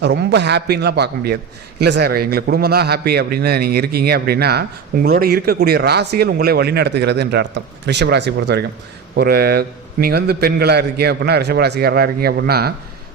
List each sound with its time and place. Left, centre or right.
0.0 s a man's voice: right